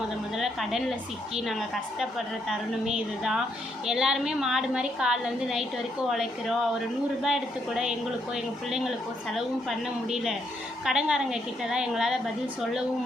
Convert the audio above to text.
முதல்ல கடனில் சிக்கி நாங்கள் கஷ்டப்படுற தருணமே இதுதான். எல்லாருமே மாடு மாதிரி காலைலேருந்து நைட் வரைக்கும் உழைக்கிறோம். ஒரு 100 ரூபாய் எடுத்து கூட எங்களுக்கோ எங்கள் பிள்ளைங்களுக்கோ செலவும் பண்ண முடியல. கடன்காரங்க கிட்டலாம் எங்களால் பதில் சொல்லவும்.